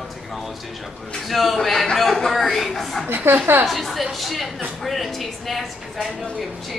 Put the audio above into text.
Taking all those deja vus. No, man, no worries. Just that shit in the Brita tastes nasty because I know we have.